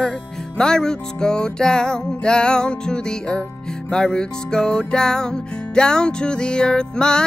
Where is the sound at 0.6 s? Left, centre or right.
Centre.